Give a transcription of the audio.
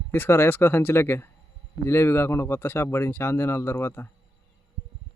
తీసుకోరా, వేసుకో సంచిలోకి. జిలేబీ కాకుండా కొత్త షాప్ పడింది చాలా దినాల తర్వాత.